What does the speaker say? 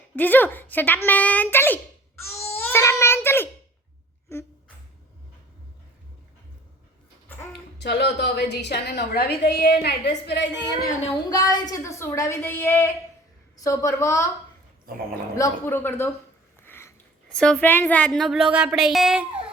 Jiju, shut up man, ચલી. Shut up man, ચલી. ચલો, તો હવે જીશાને નવડાવી દઈએ, નાઇટ ડ્રેસ પહેરાવી દઈએ ને અને ઊંઘ આવે છે તો સુવડાવી દઈએ. સો પર્વ, બ્લોગ પૂરો કરી દો. સો ફ્રેન્ડ્સ, આજનો બ્લોગ આપણે.